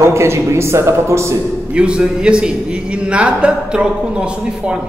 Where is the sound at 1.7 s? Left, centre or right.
Centre.